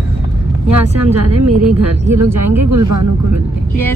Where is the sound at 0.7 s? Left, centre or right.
Right.